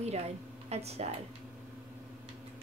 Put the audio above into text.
He died. That's sad.